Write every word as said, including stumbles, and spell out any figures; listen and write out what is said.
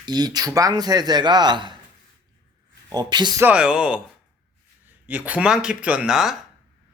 이 주방 세제가 어, 비싸요. 이 구만 킵 줬나?